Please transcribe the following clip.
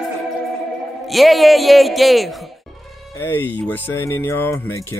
Yeah. Hey, what's saying, y'all? Make.